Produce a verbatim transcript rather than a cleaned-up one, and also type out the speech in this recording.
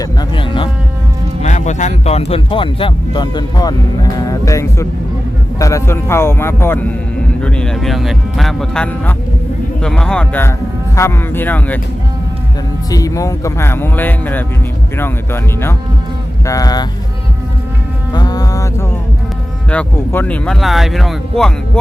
เนาะพี่น้องเนาะ มาบ่ทันตอนเพิ่นพ่อนซับตอนเพิ่นพ่อนอ่าแต่งสุด แต่ละชนเผ่ามาพ่อนอยู่นี่แหละพี่น้องเอ้ยมาบ่ทันเนาะ เพิ่นมาฮอดก็ค่ำพี่น้องเอ้ย จนสี่โมงกับห้าโมงแรงนี่แหละพี่นี่พี่น้องเอ้ยตอนนี้เนาะ ก็ ป้าโธ่แต่ว่าคู่คนนี่มาหลายพี่น้องเอ้ยกว้างก